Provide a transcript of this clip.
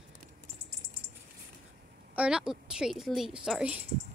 Or not trees, leaves, sorry.